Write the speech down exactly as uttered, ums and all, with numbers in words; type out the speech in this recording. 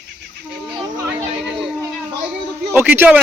ও কিছু হবে।